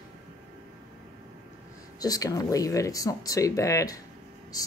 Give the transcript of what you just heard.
Just going to leave it. It's not too bad.